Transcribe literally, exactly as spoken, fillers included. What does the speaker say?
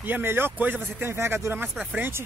E a melhor coisa é você ter uma envergadura mais pra frente.